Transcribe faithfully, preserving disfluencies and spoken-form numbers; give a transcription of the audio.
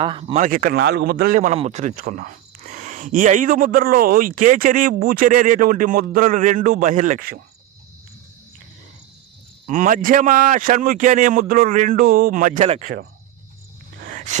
మనకి ఇక్కడ నాలుగు ముద్రలే మనం ముచ్చరించుకున్నాం. ఈ ఐదు ముద్రలో ఈ కేచరి, భూచరి అనేటువంటి ముద్రలు రెండు బహిర్లక్ష్యం, మధ్యమ షణ్ముఖి అనే ముద్రలు రెండు మధ్య లక్షణం.